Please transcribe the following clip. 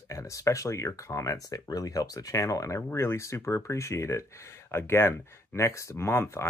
and especially your comments. That really helps the channel, and I really super appreciate it. Again, next month,